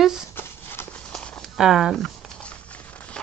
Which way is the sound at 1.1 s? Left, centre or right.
Centre.